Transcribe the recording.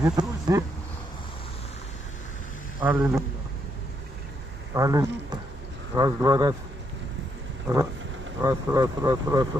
Друзі. Алілуя. Алілуя. Раз, два, раз. Раз, раз, раз, раз, раз.